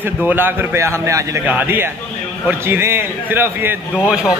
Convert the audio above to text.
2 लाख रुपया हमने आज लगा दिया है और चीज़ें सिर्फ ये दो शॉप।